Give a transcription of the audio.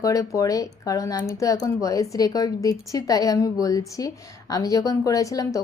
করে পরে, কারণ আমি তো এখন ভয়েস রেকর্ড দিচ্ছি, তাই আমি বলছি। আমি যখন করেছিলাম।